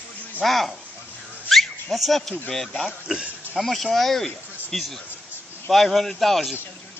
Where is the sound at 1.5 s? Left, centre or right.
Centre.